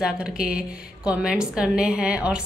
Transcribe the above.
जा कर के कमेंट्स करने हैं और।